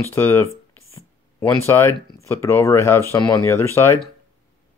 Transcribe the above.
To the one side, flip it over, I have some on the other side.